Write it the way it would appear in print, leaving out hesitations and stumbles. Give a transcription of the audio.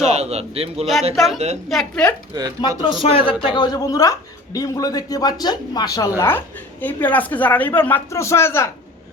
6,000। ডিমগুলো একদম দেন। এক রেট মাত্র 6,000 টাকা হয়েছে বন্ধুরা। ডিমগুলো দেখতে পাচ্ছেন মাশাআল্লাহ। এই পেয়ার আজকে যারা নেবেন মাত্র 6,000।